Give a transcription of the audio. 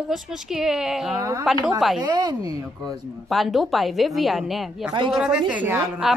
Ο κόσμος και παντού πάει. Μαθαίνει ο κόσμος. Παντού πάει, βέβαια, ναι. Γι' αυτό τώρα δεν θέλει άλλο να